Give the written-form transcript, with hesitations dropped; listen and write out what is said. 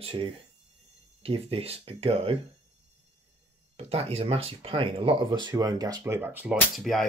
To give this a go, but that is a massive pain. A lot of us who own gas blowbacks like to be